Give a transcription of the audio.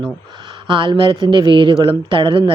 ആൽമരത്തിന്റെ വേരുകളും തണലും.